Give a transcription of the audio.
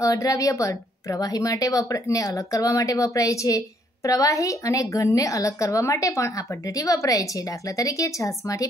અદ્રાવ્ય પ્રવાહી માટે ને અલગ કરવા માટે વપરાય છે. પ્રવાહી અને ઘનને અલગ કરવા માટે પણ આ પદ્ધતિ વપરાય છે. દાખલા તરીકે છાશમાંથી.